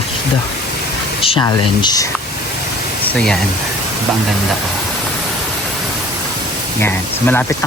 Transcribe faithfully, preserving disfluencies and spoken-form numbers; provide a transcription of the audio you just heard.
The challenge. So yan. Diba ang ganda oh. Yan. So malapit na.